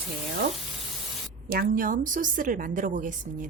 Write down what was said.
양념 소스를 만들어 보겠습니다.